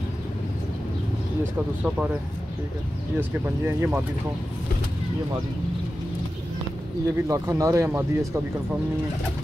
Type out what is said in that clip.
ये इसका दूसरा पर है, ठीक है। ये इसके पंजे हैं। ये मादी दिखाओ, ये मादी, ये भी लाखा नर है या मादी है, इसका भी कंफर्म नहीं है।